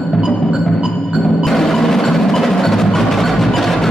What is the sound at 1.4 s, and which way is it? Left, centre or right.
Wood block, centre.